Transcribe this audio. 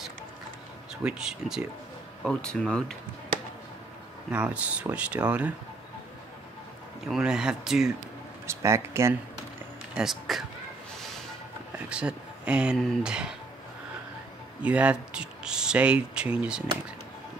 Switch into auto mode. Now it's switched to auto. You're gonna have to press back again, ESC, exit, and you have to save changes and exit.